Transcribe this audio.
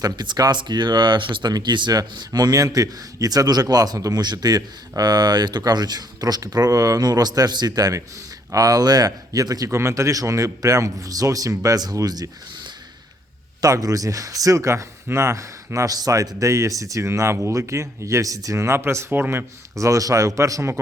Там підсказки, щось там, якісь моменти. І це дуже класно, тому що ти, як то кажуть, трошки ну, ростеш в цій темі. Але є такі коментарі, що вони прям зовсім безглузді. Так, друзі, ссылка на наш сайт, де є всі ціни на вулики, є всі ціни на прес-форми. Залишаю в першому.